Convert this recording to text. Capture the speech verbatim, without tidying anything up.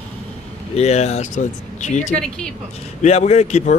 Yeah, so it's But you're gonna keep them. Yeah, we're gonna keep her.